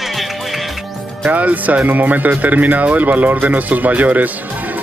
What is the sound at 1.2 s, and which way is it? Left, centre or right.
Speech, right.